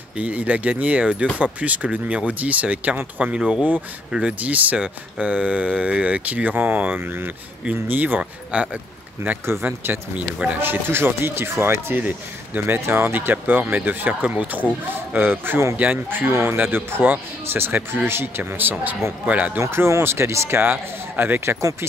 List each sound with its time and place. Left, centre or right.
0.2 s speech: right
9.5 s speech: right
10.6 s speech: right
15.1 s speech: right
19.2 s speech: right
19.6 s speech: right
21.5 s speech: right